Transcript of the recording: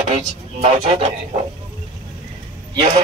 बीच मौजूद हैं। यह।